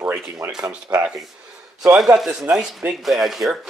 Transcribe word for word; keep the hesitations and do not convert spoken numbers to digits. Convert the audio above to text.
Breaking when it comes to packing. So I've got this nice big bag here.